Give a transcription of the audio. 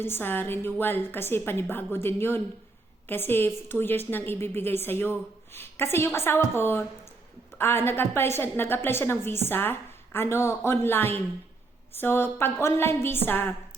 Sa renewal kasi panibago din yun. Kasi 2 years nang ibibigay sa'yo. Kasi yung asawa ko, nag-apply siya ng visa, ano, online. So, pag online visa,